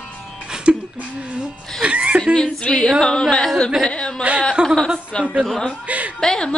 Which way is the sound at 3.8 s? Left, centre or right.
Centre.